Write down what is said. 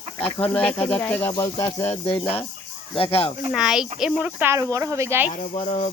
এখন 1000 টাকা বলতে আছে, দেই না, দেখাও। না, এই মোরগটা আরো বড় হবে গাইস। আরো বড়।